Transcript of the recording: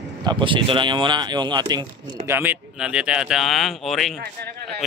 Tapos ito lang yan muna yung ating gamit. Nandito ating o-ring.